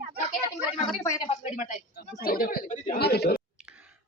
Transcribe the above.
Cake cutting ready ಮಾಡ್ತೀನಿ, fire camp ready ಮಾಡ್ತಾ ಇದ್ದೀನಿ.